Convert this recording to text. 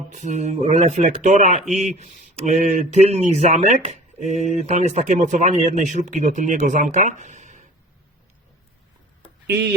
reflektora i tylny zamek. Tam jest takie mocowanie jednej śrubki do tylniego zamka. I